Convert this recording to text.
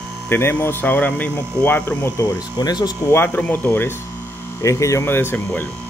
Tenemos ahora mismo 4 motores. Con esos 4 motores es que yo me desenvuelvo.